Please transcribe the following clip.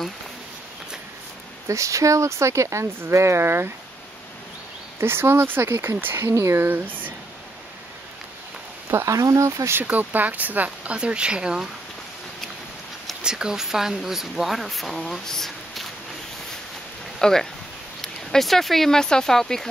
This trail looks like it ends there. This one looks like it continues. But I don't know if I should go back to that other trail to go find those waterfalls. Okay. I start freaking myself out because